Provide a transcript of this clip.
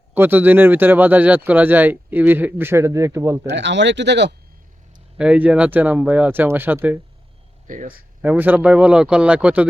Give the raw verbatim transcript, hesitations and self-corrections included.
কতদিনের ভিতরে বাজারজাত করা যায়, এই বিষ- বিষয়টা যদি একটু বলতেন। আমার একটু দেখো। এই যে হচ্ছে নাম ভাই আছে আমার সাথে। ঠিক আছে। হ্যাঁ মুশারফ ভাই, বলো করলা কত।